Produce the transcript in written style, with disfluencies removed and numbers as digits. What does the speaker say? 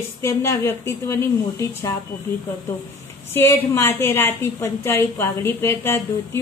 તેમના વ્યક્તિત્વની મોટી છાપ ઊભી કરતો. શેઠ માથે રાતી પંચાળી પાઘડી પહેરતા, ધોતી.